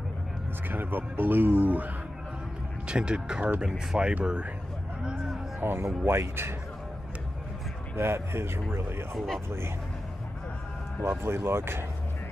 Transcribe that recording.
It's kind of a blue tinted carbon fiber on the white. That is really a lovely, lovely look.